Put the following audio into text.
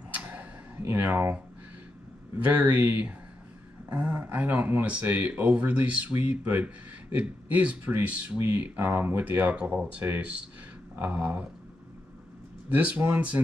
You know, very, I don't want to say overly sweet, but it is pretty sweet with the alcohol taste. This one, since